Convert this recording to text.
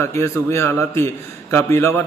Sakkesu viharati kapilavatthusmiṃ.